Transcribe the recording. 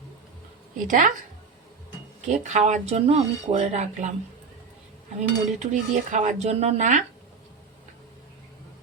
এটা কে খাওয়ার জন্য আমি করে রাখলাম, আমি মুড়ি টুড়ি দিয়ে খাওয়ার জন্য না।